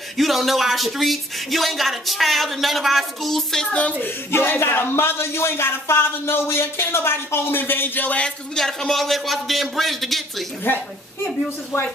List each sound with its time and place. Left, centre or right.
0.2 s speech: centre
4.0 s a man's voice: left
8.5 s speech: centre
10.7 s a man's voice: left